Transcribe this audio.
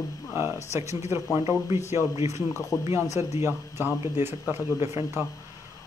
Section की तरफ point out भी किया और ब्रीफली उनका ख़ुद भी आंसर दिया जहाँ पे दे सकता था जो डिफरेंट था।